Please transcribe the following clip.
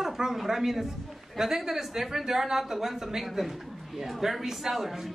Not a problem, but I mean, it's the thing that is different, they are not the ones that make them. Yeah. They're resellers.